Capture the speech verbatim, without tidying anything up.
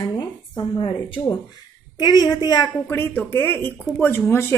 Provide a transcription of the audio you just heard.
સંભાળે. જુઓ, કેવી હતી આ કુકડી? તો કે એ ખૂબ જ હોશિયાર.